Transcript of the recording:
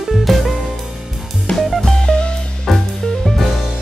(no speech)